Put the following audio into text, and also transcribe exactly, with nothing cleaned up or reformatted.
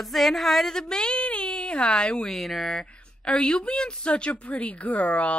Saying hi to the beanie. Hi, Wiener. Are you being such a pretty girl?